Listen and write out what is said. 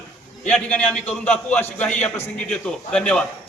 या ठिकाणी आम्ही करून दाखवू, अशी ग्वाही या प्रसंगी देतो. धन्यवाद.